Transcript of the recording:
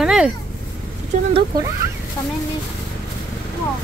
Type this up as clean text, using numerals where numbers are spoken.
Này, cho nó đốt của đó. Sao em đi.